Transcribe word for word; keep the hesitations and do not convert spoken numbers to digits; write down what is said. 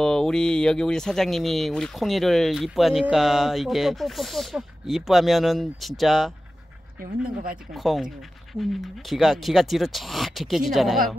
우리 여기 우리 사장님이 우리 콩이를 이뻐하니까 이게 이뻐하면은 진짜 웃는 거 봐 지금. 콩. 지금. 귀가 귀가 뒤로 쫙 제껴지잖아요.